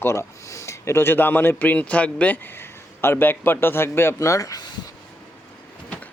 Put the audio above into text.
করা। এটা হচ্ছে দামানে প্রিন্ট থাকবে, আর ব্যাক পার্টটা থাকবে আপনার।